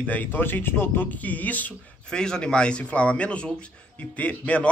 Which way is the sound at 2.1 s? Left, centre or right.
Centre.